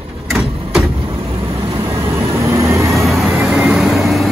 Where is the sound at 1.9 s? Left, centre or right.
Right.